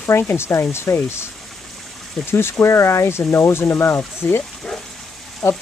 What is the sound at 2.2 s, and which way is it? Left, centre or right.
Speech, left.